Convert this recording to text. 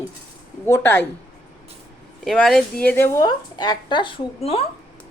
গোটাই। এবারে দিয়ে দেব একটা শুকনো।